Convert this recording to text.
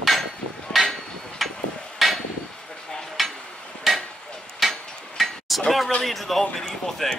I'm not really into the whole medieval thing.